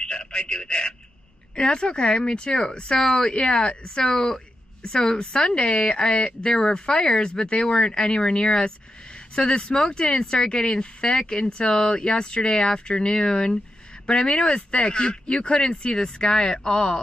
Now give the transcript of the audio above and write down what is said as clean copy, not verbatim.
Up. I do that. That's okay. Me too. So yeah, so Sunday, there were fires, but they weren't anywhere near us. So the smoke didn't start getting thick until yesterday afternoon. But I mean, it was thick. You couldn't see the sky at all.